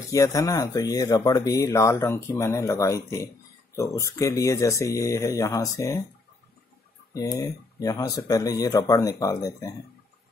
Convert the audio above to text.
किया था ना, तो ये रबड़ भी लाल रंग की मैंने लगाई थी, तो उसके लिए जैसे ये है, यहाँ से पहले ये रबड़ निकाल देते हैं।